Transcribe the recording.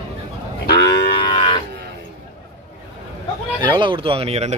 எவ்வளோ கொடுத்து வாங்குனீங்க ரெண்டு?